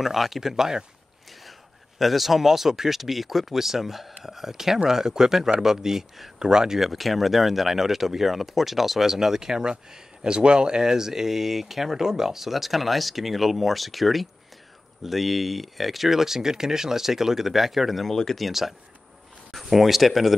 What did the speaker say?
Owner-occupant buyer. Now this home also appears to be equipped with some camera equipment. Right above the garage you have a camera there, and then I noticed over here on the porch it also has another camera as well as a camera doorbell. So that's kind of nice, giving you a little more security. The exterior looks in good condition. Let's take a look at the backyard and then we'll look at the inside. When we step into the